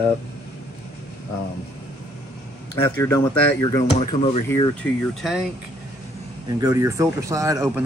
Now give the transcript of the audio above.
Up. After you're done with that, you're going to want to come over here to your tank and go to your filter side, open